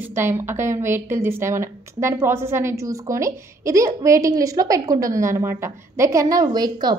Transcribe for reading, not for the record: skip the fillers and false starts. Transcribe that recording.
Time, I can wait till this time అని దాని process అనేది చూసుకొని ఇది వెయిటింగ్ లిస్ట్లో పెట్టుకుంటుంది అనమాట. They kernel wake up.